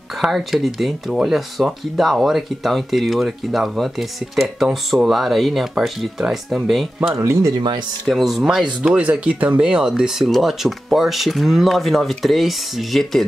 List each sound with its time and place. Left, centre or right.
0.2 s speech: centre
4.9 s speech: centre
7.2 s speech: right
7.5 s speech: right
8.1 s speech: centre